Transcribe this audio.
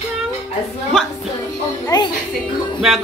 As well. What? Me I